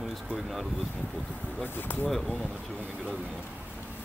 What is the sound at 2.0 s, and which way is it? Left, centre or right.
Speech, centre.